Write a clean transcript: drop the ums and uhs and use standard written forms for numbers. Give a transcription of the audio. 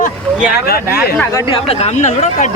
એ આ બહારના કાઢી, આપણા ગામના થોડા કાઢી.